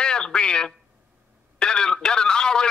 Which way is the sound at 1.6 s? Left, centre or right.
Centre.